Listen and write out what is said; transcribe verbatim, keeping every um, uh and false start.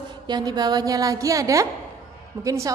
Yang di bawahnya lagi ada, mungkin insya